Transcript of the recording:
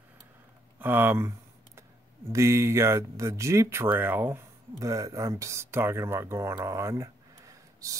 The Jeep trail that I'm talking about going on.